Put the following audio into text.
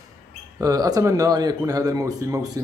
أتمنى أن يكون هذا الموسم موسم.